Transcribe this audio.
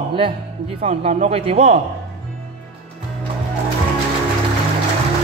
Le, gift hang hlan nawk ei tiu aw.